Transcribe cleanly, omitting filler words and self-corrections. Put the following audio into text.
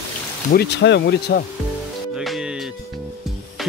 물이 차요, 물이 차. 저기.